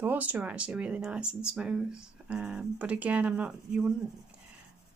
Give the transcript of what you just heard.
Those two are actually really nice and smooth. But again, I'm not, you wouldn't.